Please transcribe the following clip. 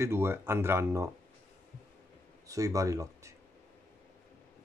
Due andranno sui barilotti.